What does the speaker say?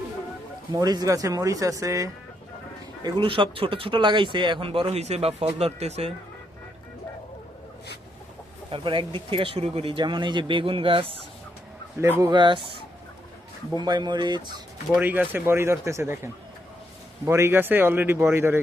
মরিচ গাছে মরিচ আছে। এগুলো সব ছোট ছোট লাগাইছে, এখন বড় হইছে বা ফল ধরতেছে। তারপর একদিক থেকে শুরু করি, যেমন এই যে বেগুন গাছ, লেবু গাছ, বোম্বাই মরিচ, বড়ি গাছে বড়ি ধরতেছে। দেখেন বড়ি গাছে অলরেডি বড়ি ধরে।